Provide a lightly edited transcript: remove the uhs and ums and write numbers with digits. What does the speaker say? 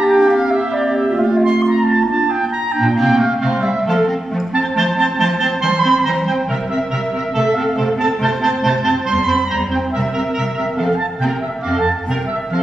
(no speech)